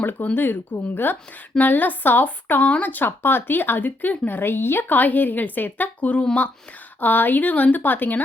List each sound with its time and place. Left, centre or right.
0.0 s a woman's voice: left
3.1 s speech: left
4.9 s a woman's voice: left
7.0 s a woman's voice: left